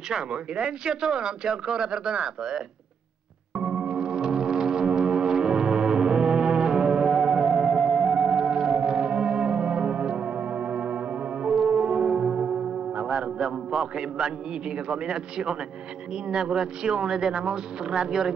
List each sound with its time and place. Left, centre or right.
0.3 s speech: right
3.5 s music: centre
13.0 s a man's voice: centre